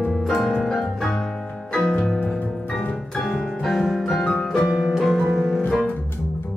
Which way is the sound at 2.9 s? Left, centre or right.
Centre.